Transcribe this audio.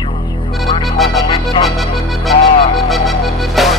Ready for the lift off. 5.